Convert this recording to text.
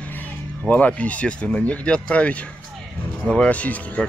В Анапе, естественно, негде отправить. В Новороссийске, как